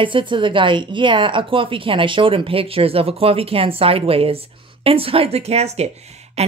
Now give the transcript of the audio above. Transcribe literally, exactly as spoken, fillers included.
I said to the guy, yeah, a coffee can. I showed him pictures of a coffee can sideways inside the casket. And